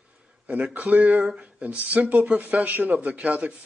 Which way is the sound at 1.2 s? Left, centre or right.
Centre.